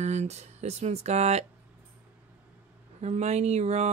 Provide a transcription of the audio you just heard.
And this one's got Hermione, Ron,